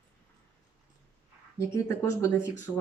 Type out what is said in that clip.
Який також буде фіксувати.